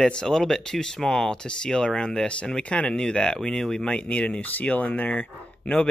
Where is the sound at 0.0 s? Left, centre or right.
Centre.